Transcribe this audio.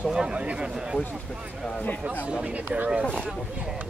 The police inspector's car had sitting in the garage.